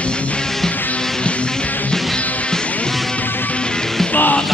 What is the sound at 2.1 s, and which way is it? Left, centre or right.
Music, left.